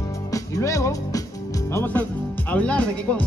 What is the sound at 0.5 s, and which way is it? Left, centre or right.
Speech, centre.